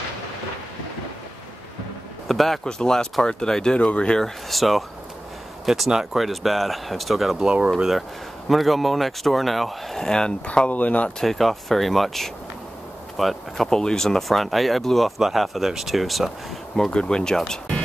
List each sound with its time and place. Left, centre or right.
2.2 s speech: centre
2.6 s speech: centre
4.2 s speech: centre; by 11.1 s left
11.1 s speech: centre
16.7 s speech: centre